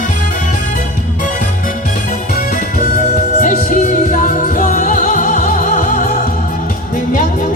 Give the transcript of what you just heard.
애시당초.